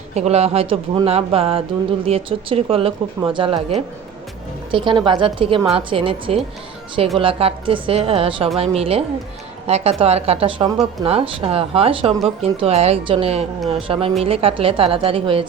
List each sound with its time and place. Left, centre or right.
0.1 s speech: right
4.7 s speech: centre